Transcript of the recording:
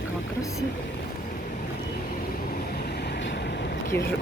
Така краса. Такі.